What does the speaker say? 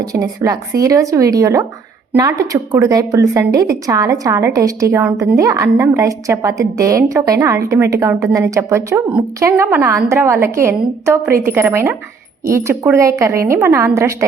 చిన్నస్ vlogs. ఈరోజు వీడియోలో నాటు చిక్కుడుగాయ పులుసు అండి. ఇది చాలా చాలా టేస్టీగా ఉంటుంది. అన్నం, రైస్, చపాతి దేంట్లోకైనా అల్టిమేట్గా ఉంటుందని చెప్పొచ్చు. ముఖ్యంగా మన ఆంధ్ర వాళ్ళకి ఎంతో ప్రీతికరమైన ఈ చిక్కుడుగాయ కర్రీని మన ఆంధ్ర స్టైల్.